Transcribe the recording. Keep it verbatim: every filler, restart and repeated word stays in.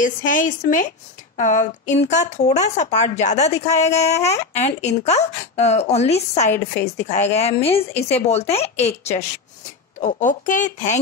है इसमें इनका थोड़ा सा पार्ट ज़्यादा दिखाया गया है एंड इनका only side face दिखाया गया है, मीन्स इसे बोलते हैं एक चश्म। तो ओके, thank.